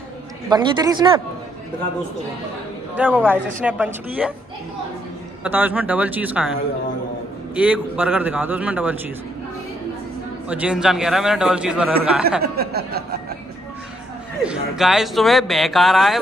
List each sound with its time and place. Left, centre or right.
0.5 s a woman's voice: centre
3.0 s speech: centre
5.4 s speech: centre
7.5 s speech: centre
10.5 s speech: centre
12.4 s chuckle: right
14.4 s speech: centre